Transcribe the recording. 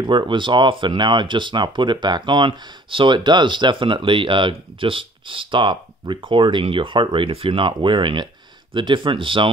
Where it was off, and now I just now put it back on. So it does definitely just stop recording your heart rate if you're not wearing it. The different zones.